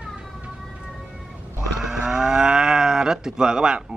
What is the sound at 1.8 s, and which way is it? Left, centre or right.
Livestock, centre.